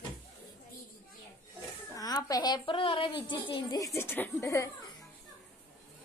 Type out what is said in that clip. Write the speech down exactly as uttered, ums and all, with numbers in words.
ആ പേപ്പർ കൊറേ വിറ്റ് ചീന്തി വെച്ചിട്ടുണ്ട്.